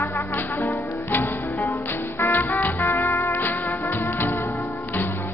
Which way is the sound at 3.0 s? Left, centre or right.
Left.